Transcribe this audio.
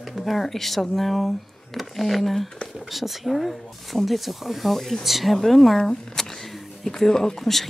Waar is dat nou? Die ene. Is dat hier? Ik vond dit toch ook wel iets hebben, maar ik wil ook misschien.